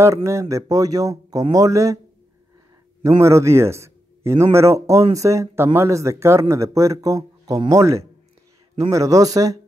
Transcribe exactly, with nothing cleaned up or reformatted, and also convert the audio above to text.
Carne de pollo con mole, número diez. Y número once, tamales de carne de puerco con mole. Número doce.